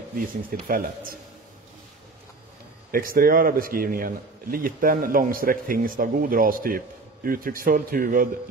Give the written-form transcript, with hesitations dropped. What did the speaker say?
Visningstillfället. Exteriöra beskrivningen. Liten, långsträckt hingst av god rastyp. Uttrycksfullt huvud.